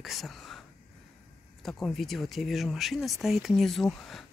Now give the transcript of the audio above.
В таком виде вот я вижу, машина стоит внизу.